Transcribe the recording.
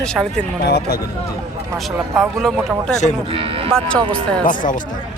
3.5 মনের মতো। মাশাআল্লাহ, পাগুলো মোটামুটি এখন বাচ্চা অবস্থায় আছে। বাচ্চা অবস্থায়।